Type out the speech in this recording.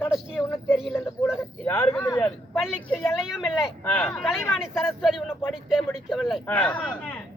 கடைசி ஒண்ணும் தெரியல இந்த பூலகத்தில். யாருக்கும் தெரியாது. பள்ளிக்கு எல்லையும் இல்லை. கலைவாணி சரஸ்வதி ஒன்னும் படித்தே முடிக்கவில்லை.